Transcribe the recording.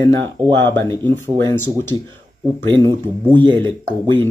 Yena owaba ne-influence ukuthi uBrentwood ubuyele ekugqokweni.